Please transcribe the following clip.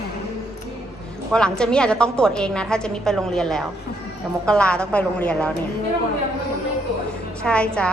วันหลังเจมี่อาจจะต้องตรวจเองนะ ถ้าเจมี่ไปโรงเรียนแล้วเดี๋ยวมกราต้องไปโรงเรียนแล้วเนี่ย ใช่จ้า。